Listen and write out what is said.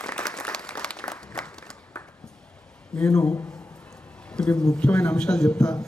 నేను కొన్ని ముఖ్యమైన అంశాలు చెప్తా.